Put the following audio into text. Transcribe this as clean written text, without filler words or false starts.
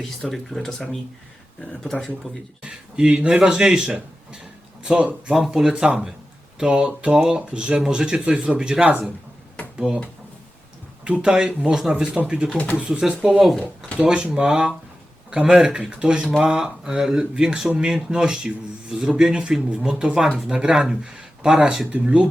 Historie, które czasami potrafię opowiedzieć. I najważniejsze, co Wam polecamy, to to, że możecie coś zrobić razem, bo tutaj można wystąpić do konkursu zespołowo. Ktoś ma kamerkę, ktoś ma większe umiejętności w zrobieniu filmu, w montowaniu, w nagraniu, para się tym, lubi.